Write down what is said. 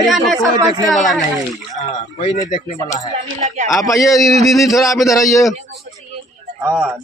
कोई देखने वाला नहीं है। हाँ, कोई नहीं देखने वाला है। आप आइए दीदी, थोड़ा आप इधर आइए। हाँ।